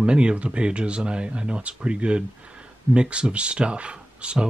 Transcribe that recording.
Many of the pages, and I know it's a pretty good mix of stuff. So.